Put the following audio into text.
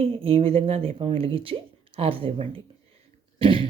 ఈ విధంగా దీపం వెలిగించి హారతి ఇవ్వండి.